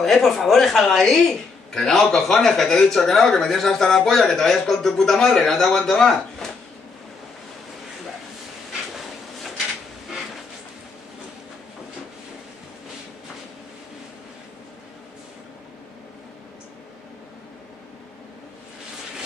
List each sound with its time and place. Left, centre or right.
0.0 s a woman's voice: centre